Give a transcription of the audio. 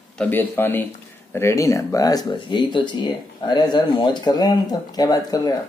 तबीयत पानी रेडी ना? बस बस यही तो चाहिए। अरे सर मौज कर रहे हैं हम तो, क्या बात कर रहे हैं आप।